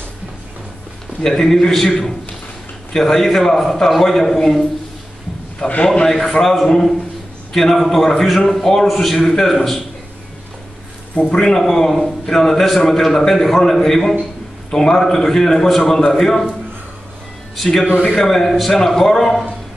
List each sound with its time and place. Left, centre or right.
1.2 s a man's voice: centre
5.6 s a man's voice: left
11.1 s a man's voice: left
11.5 s a man's voice: centre
18.1 s a man's voice: centre